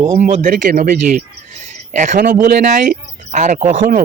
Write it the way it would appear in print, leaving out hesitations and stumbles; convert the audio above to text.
উম্মতদেরকে নবীজি এখনো বলে নাই আর কখনো।